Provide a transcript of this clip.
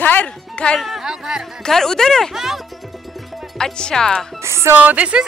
घर घर घर उधर है। अच्छा, so this is